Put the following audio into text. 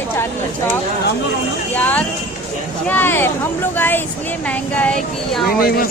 चांदनी चौक यार क्या है, हम लोग आए इसलिए महंगा है कि यहाँ।